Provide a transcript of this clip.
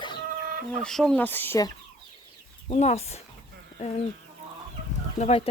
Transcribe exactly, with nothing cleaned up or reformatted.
Е, Що в нас ще? У нас, ем, давайте.